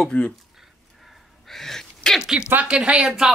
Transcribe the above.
You. Get your fucking hands off.